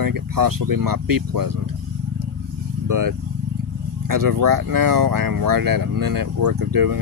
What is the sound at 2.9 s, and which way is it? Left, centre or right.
Speech, right.